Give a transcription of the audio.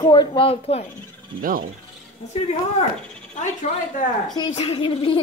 Record while playing. No. That's gonna be hard. I tried that. See, it's gonna be.